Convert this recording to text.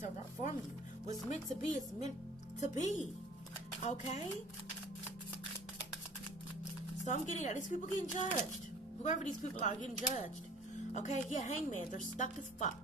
From you. What's meant to be is meant to be. Okay? So I'm getting that. These people getting judged. Whoever these people are getting judged. Okay? Yeah, Hangman. They're stuck as fuck.